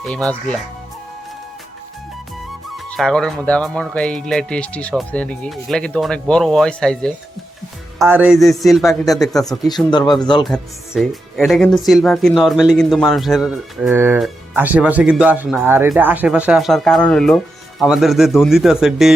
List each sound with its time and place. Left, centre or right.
0.0 s speech: centre
2.7 s speech: centre
7.9 s speech: centre
9.4 s speech: centre
10.4 s speech: centre